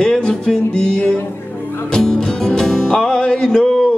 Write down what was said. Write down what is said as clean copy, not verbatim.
Hands up in the air. I know.